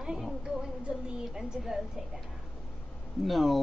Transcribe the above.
I am going to leave and to go take a nap. No.